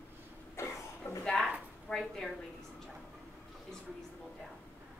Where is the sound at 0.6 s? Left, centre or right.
Left.